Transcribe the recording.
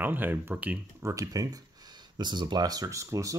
Hey, rookie pink. This is a Blaster exclusive.